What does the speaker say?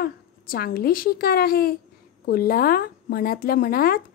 चांगली शिकार आहे, कोल्हा मनातल्या मनात.